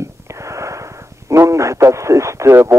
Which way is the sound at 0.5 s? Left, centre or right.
Right.